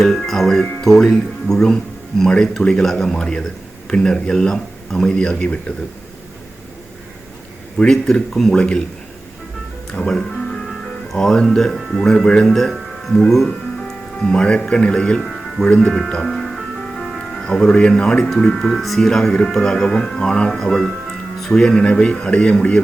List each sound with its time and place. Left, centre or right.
0.0 s speech: centre
3.2 s speech: centre
7.9 s speech: centre
8.5 s speech: left
9.9 s speech: centre
10.4 s music: centre
11.4 s speech: centre
15.9 s speech: centre
16.2 s music: centre
17.3 s speech: centre